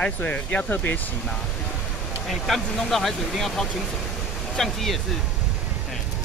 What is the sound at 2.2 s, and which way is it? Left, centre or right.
Speech, centre.